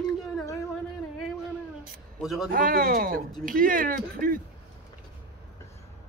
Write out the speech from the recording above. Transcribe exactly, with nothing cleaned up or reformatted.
On dirait un débat politique, la Dimitri. Alors, qui est le plus